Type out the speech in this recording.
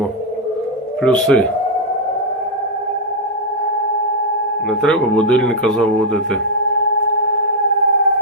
Плюси. Не треба будильника заводити.